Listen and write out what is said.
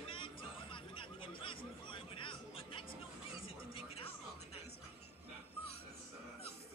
Mad too if I forgot to get dressed before I went out, but that's no reason to take it out on the nice lady.